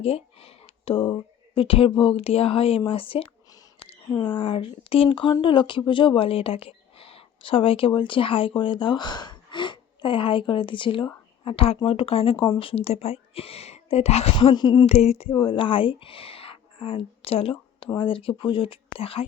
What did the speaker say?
তো পিঠের ভোগ দেওয়া হয় এ মাসে। আর তিন খণ্ড লক্ষ্মী পুজোও বলে এটাকে। সবাইকে বলছি হাই করে দাও, তাই হাই করে দিয়েছিল। আর ঠাকুমা একটু কানে কম শুনতে পায়, তাই ঠাকুমা দেরিতে বললো হাই। আর চলো তোমাদেরকে পুজো দেখাই।